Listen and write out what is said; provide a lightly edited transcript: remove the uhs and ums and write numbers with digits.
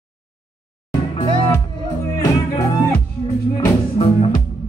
I got pictures with the sun.